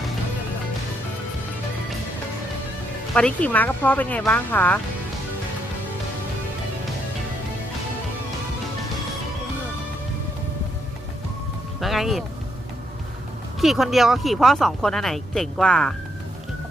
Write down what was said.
วันนี้ขี่ม้ากับพ่อเป็นไงบ้างคะ แล้วไงอีก ขี่คนเดียวกับขี่พ่อสองคนอันไหนเจ๋งกว่า ขี่กับ